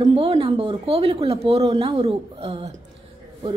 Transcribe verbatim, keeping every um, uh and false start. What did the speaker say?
ரொம்ப நம்ம ஒரு கோவிலுக்குள்ளே போகிறோன்னா ஒரு ஒரு.